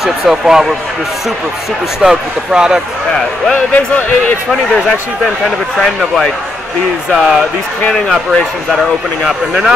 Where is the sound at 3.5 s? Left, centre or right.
Left.